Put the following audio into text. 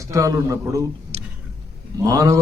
కష్టాలున్నప్పుడు మానవ.